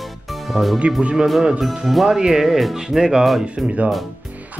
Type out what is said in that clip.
여기 보시면은 지금 두 마리의 지네가 있습니다.